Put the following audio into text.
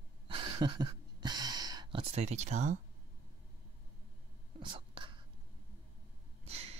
落ち着いてきた？そっか。